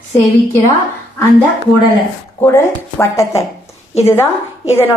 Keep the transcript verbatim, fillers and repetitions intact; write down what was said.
சேவிக்கிறா அந்த கூடலை, கூடல் வட்டத்தை. இதுதான் இதனோட.